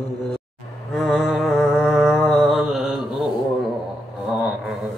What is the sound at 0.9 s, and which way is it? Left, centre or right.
Music, centre.